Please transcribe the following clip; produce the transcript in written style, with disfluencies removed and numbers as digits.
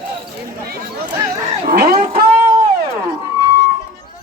మీకు.